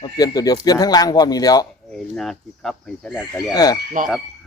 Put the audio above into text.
มาเปลี่ยนตัวเดียวเปลี่ยนทั้งล่างพร้อมนี่แล้ว เอ้ยนาสิกลับให้ซะแล้วก็แล้ว เออ เนาะ กลับ